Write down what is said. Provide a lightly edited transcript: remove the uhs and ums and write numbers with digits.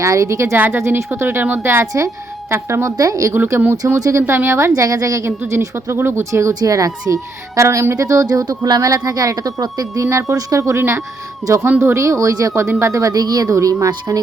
আর এদিকে যা যা জিনিসপত্র এটার মধ্যে আছে তাকটার মধ্যে, এগুলোকে মুছে মুছে কিন্তু আমি আবার জায়গায় জায়গায় কিন্তু জিনিসপত্রগুলো গুছিয়ে গুছিয়ে রাখছি। কারণ এমনিতে তো যেহেতু খোলামেলা থাকে, আর এটা তো প্রত্যেক দিন আর পরিষ্কার করি না, যখন ধরি ওই যে কদিন বাদে বাদে গিয়ে ধরি, মাসখানেক।